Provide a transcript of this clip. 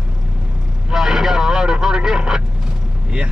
You got her loaded pretty good. Yeah.